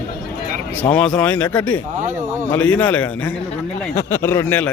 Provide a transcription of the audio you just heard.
సంవత్సరం అయిందా కట్టి? మళ్ళీ ఈనాలే కదనే? 2 నెలలు. 2 నెలలు.